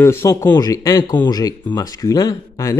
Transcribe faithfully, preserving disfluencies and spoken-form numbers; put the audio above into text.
Son congé, un congé masculin, un.